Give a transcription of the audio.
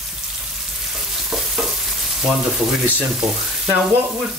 Wonderful, really simple. Now, what would